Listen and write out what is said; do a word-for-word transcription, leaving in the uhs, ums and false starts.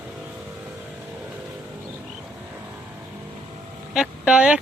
একটা এক।